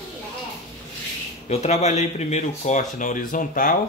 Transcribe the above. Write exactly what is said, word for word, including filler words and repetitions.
Eu trabalhei primeiro o corte na horizontal.